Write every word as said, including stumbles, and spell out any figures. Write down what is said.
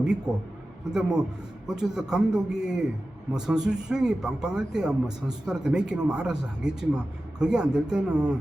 믿고. 근데 뭐 어쨌든 감독이 뭐 선수 주성이 빵빵할 때야 뭐 선수들한테 맡겨놓으면 알아서 하겠지만 그게 안 될 때는.